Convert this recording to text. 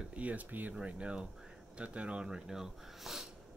ESPN right now. Got that on right now.